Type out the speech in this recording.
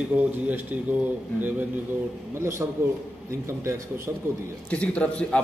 को, जीएसटी को, रेवेन्यू को, मतलब सबको, इनकम टैक्स को, सबको दिया। किसी की तरफ से आप।